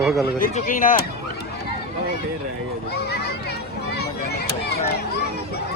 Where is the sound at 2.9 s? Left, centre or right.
Left.